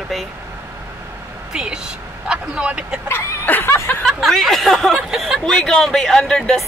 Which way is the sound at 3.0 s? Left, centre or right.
Left.